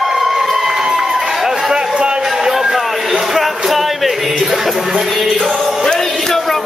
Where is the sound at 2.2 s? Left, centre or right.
Centre.